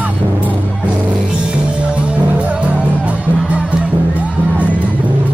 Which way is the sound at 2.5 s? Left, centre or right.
Right.